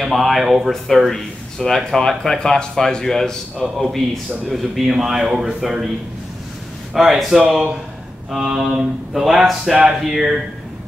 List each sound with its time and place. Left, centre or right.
0.0 s a man's voice: centre
4.5 s speech: centre
6.9 s speech: centre
8.6 s speech: centre